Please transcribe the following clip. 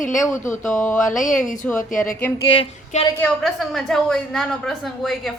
લેવું હતું તો આ લઈ આવી છું અત્યારે, કેમ કે ક્યારેક એવો પ્રસંગમાં જવું હોય, નાનો પ્રસંગ હોય કે.